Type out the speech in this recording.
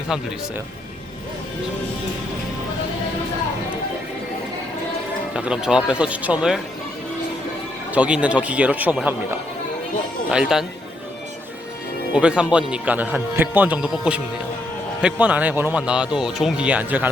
사람들도 있어요. 자, 그럼 저 앞에서 추첨을 저기 있는 저 기계로 추첨을 합니다. 자, 일단 503번이니까는 한 100번 정도 뽑고 싶네요. 100번 안에 번호만 나와도 좋은 기계에 앉을 가능.